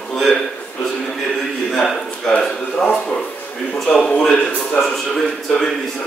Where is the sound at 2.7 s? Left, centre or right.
Centre.